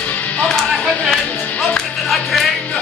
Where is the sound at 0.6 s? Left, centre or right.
Centre.